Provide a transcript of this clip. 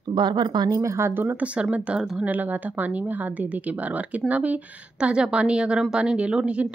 तो बार बार पानी में हाथ धो ना तो सर में दर्द होने लगा था, पानी में हाथ दे दे के बार बार। कितना भी ताज़ा पानी या गर्म पानी ले लो, लेकिन।